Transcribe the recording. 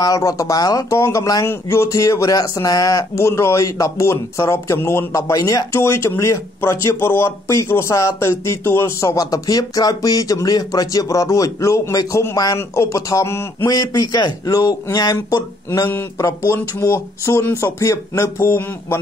រដ្ឋបាលកងកម្លាំងយោធាវរៈសេនា414សរុបចំនួន13នាក់ជួយជម្លៀសប្រជាពលរដ្ឋពីគ្រួសារទៅទីទួលសុវត្ថិភាព។ ក្រោយពីជម្លៀសប្រជាពលរដ្ឋរួច លោកមេឃុំបានឧបត្ថម្ភមេពីកេះលោកញ៉ែមពុតនិងប្រពន្ធឈ្មោះសួនសុភាពនៅភូមិ។